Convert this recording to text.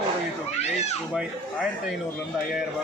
உதவித்தொகையை ரூபாய் 1500லேருந்து 5000 ரூபாய்.